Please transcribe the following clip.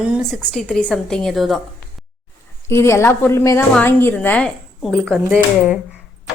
163 something ஏதோ தான். இது எல்லா பொருளுமே தான் வாங்கியிருந்தேன். உங்களுக்கு வந்து.